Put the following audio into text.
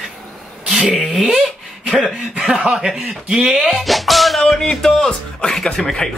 ¿Qué? ¿Qué? ¡Hola, bonitos! Ay, casi me caigo.